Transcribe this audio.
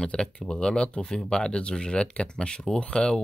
متركب غلط، وفيه بعض الزجاجات كانت مشروخة.